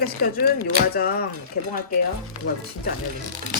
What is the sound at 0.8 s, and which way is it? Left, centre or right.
Speech, left.